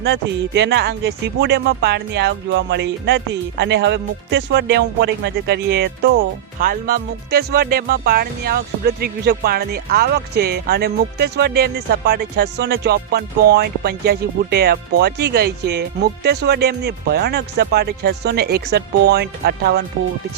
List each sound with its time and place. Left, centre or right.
0.0 s speech: right